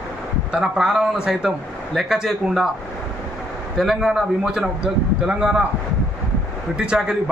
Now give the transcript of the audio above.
తన ప్రాణాలను సైతం లెక్క చేయకుండా తెలంగాణ విమోచన, తెలంగాణ వెట్టి చాకిరీ.